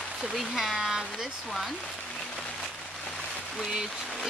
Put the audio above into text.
So we have this one, which